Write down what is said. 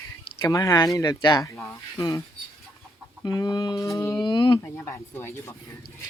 ก็มาหานี่แหละจ้ะ เหรอ พยาบาลสวยอยู่บอกนะ